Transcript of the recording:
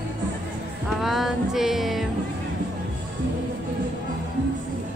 Avanti.